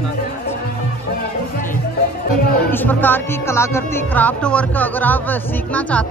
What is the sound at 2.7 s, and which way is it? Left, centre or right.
Speech, centre.